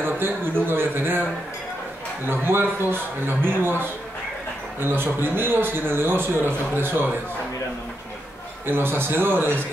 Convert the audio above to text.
No tengo y nunca voy a tener, en los muertos, en los vivos, en los oprimidos y en el negocio de los opresores, en los hacedores.